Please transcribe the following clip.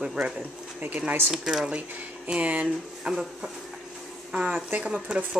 With ribbon. Make it nice and girly. And I think I'm gonna put a